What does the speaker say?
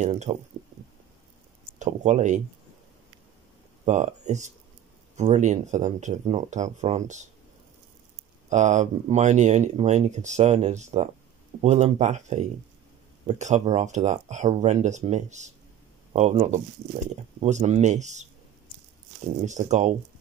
And top, top quality. But it's brilliant for them to have knocked out France. My only concern is that will Mbappe recover after that horrendous miss? Oh, not the, yeah, it wasn't a miss. Didn't miss the goal.